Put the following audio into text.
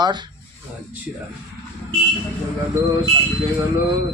আচ্ছা, গেল, সাথে গেল।